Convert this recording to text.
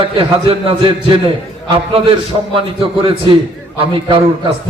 হাজের নাজের জেনে আপনাদের সম্মানিত করেছি। আমি কারোর কাছ।